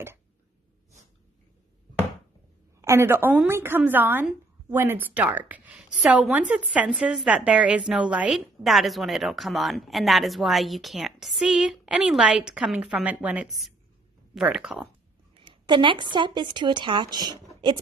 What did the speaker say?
And it only comes on when it's dark. So once it senses that there is no light, that is when it'll come on. And that is why you can't see any light coming from it when it's vertical. The next step is to attach its